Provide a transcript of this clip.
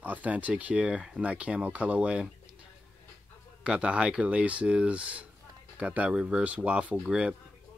Authentic here in that camo colorway. Got the hiker laces, got that reverse waffle grip.